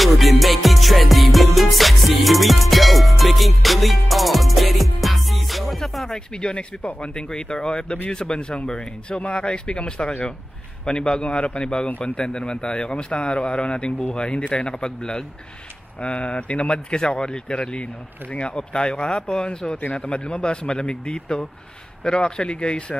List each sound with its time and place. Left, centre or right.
0.0 s music: centre
6.1 s speech: left
16.0 s speech: left